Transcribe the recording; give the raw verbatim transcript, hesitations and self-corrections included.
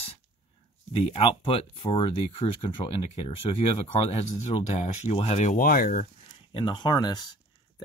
The output for the cruise control indicator. So if you have a car that has a digital dash, you will have a wire in the harness.